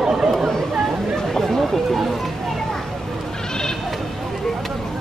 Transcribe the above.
足元って。